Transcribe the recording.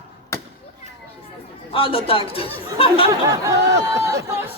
A no tak.